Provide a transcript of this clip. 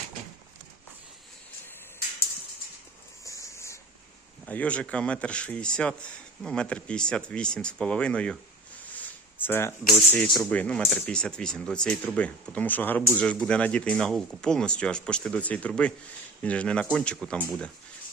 А йожика 1,60 м, ну, 1,58 м з половиною. Це до цієї труби, ну, 1,58 м до цієї труби. Тому що гарбуз же ж буде надітий на голку повністю, аж почти до цієї труби. Він же ж не на кончику там буде.